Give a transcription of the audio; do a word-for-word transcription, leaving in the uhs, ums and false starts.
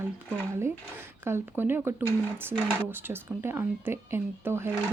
కలుపుకోవాలి. కలుపుకొని ఒక టూ మినిట్స్ దాన్ని రోస్ట్ చేసుకుంటే అంతే, ఎంతో హెల్దీ.